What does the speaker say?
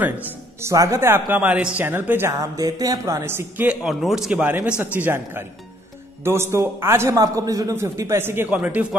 Friends, स्वागत है आपका हमारे इस चैनल पे जहां हम देते हैं पुराने सिक्के और नोट्स के बारे में सच्ची जानकारी। दोस्तों, आज हम आपको अपनी वीडियो में 50 पैसे के कॉमेमोरेटिव।